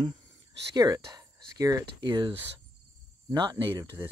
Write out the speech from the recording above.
Skirret. Skirret is not native to this